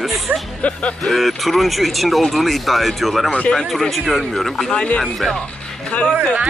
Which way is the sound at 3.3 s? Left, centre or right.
Left.